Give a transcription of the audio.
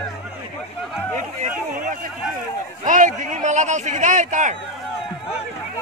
ঐ, ডিঙি মালাডাল ছিগি দে তাৰ।